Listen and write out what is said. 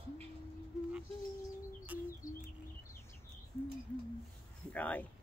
Rồi.